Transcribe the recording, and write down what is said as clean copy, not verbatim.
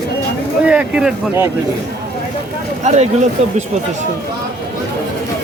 ওই একই রেট বলতে। আর এগুলো 24-2500।